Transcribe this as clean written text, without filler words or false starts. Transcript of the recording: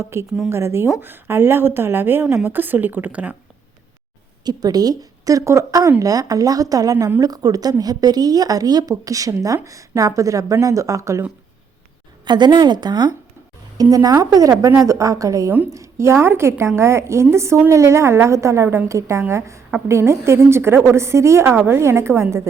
கேட்கணுங்கிறதையும் அல்லாஹு தாலாவே நமக்கு சொல்லி கொடுக்குறான். இப்படி திருக்குர்ஆனில் அல்லாஹு தாலா நம்மளுக்கு கொடுத்த மிகப்பெரிய அரிய பொக்கிஷம்தான் 40 ரப்பனா துஆக்களும். அதனால தான் இந்த 40 ரப்பனா துஆக்களையும் யார் கேட்டாங்க, எந்த சூழ்நிலையில் அல்லாஹு தாலாவிடம் கேட்டாங்க அப்படின்னு தெரிஞ்சுக்கிற ஒரு சிறிய ஆவல் எனக்கு வந்தது.